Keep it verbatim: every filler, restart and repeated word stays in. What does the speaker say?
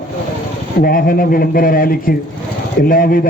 വാഹന വിളംബര റാലിക്ക് എല്ലാവിധ.